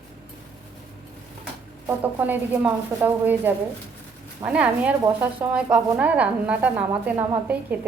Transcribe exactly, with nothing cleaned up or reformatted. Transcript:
ততক্ষণ এদিকে মাংসটাও হয়ে যাবে। মানে আমি আর বসার সময় পাবো না, রান্নাটা নামাতে নামাতেই খেতে।